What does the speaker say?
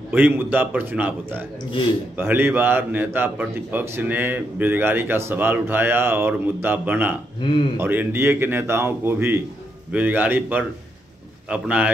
वही मुद्दा पर चुनाव होता है। जी। पहली बार नेता प्रतिपक्ष ने बेरोजगारी का सवाल उठाया और मुद्दा बना, और एनडीए के नेताओं को भी बेरोजगारी पर अपना।